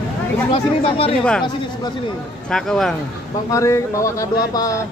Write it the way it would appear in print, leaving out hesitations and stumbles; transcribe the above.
Sebelah sini Bang Fahri, Sini, Bang. Sebelah sini, sebelah sini. Cakep, Bang. Bang Fahri bawa kado apa?